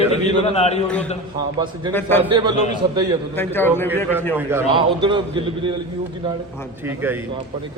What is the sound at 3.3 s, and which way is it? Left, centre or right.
Speech, centre.